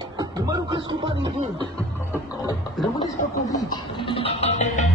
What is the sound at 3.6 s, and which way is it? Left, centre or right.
Music, centre.